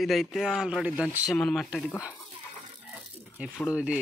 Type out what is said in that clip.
ఇదైతే ఆల్రెడీ దంచేసామన్నమాట. ఇదిగో ఇప్పుడు ఇది.